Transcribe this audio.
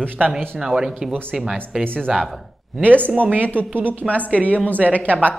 Justamente na hora em que você mais precisava. Nesse momento, tudo o que mais queríamos era que a